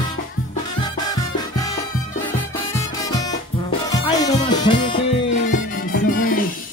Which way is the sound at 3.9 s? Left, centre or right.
Centre.